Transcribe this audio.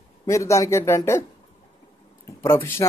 మీరు దానికి ఏంటంటే ప్రొఫెషనల్.